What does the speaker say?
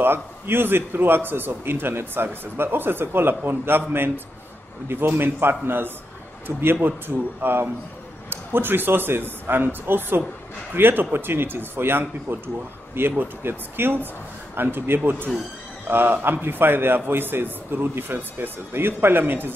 Use it through access of internet services. But also it's a call upon government, development partners to be able to put resources and also create opportunities for young people to be able to get skills and to be able to amplify their voices through different spaces. The Youth Parliament is